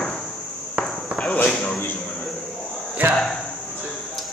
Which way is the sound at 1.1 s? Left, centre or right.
Centre.